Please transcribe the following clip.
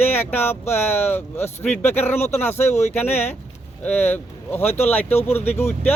একটা স্পিড ব্রেকারের মতন আছে, ওইখানে হয়তো লাইটটা উপরের দিকে উঠতে।